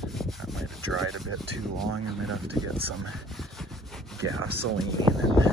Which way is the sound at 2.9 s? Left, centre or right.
Centre.